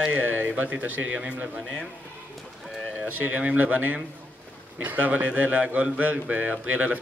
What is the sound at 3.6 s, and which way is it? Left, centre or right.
A man's voice, right.